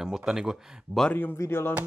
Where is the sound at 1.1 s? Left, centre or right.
Left.